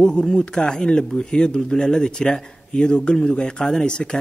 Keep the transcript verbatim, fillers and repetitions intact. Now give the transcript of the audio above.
Hormuud ka ah in la buuxiyo dulduleelada jira, iyadoo Galmudug ay qaadanayso.